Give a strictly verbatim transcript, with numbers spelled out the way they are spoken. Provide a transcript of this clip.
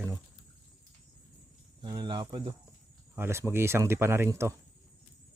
Ano? Ano lapad oh. Halos mag-iisang dipa na rin to.